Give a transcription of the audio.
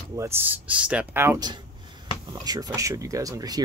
Let's step out. I'm not sure if I showed you guys under here.